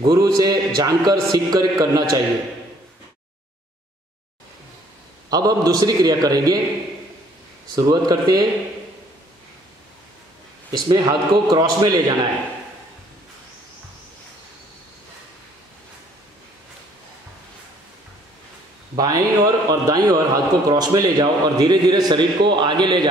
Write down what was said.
गुरु से जानकर सीखकर करना चाहिए। अब हम दूसरी क्रिया करेंगे। शुरुआत करते हैं। इसमें हाथ को क्रॉस में ले जाना है। बाईं ओर और दाईं ओर हाथ को क्रॉस में ले जाओ और धीरे धीरे शरीर को आगे ले जाओ।